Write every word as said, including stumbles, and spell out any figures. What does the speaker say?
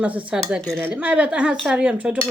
Nasıl sarda görelim. Evet, aha sarıyorum çocuk.